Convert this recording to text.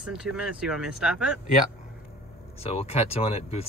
In 2 minutes, do you want me to stop it? Yeah. So we'll cut to when it boots.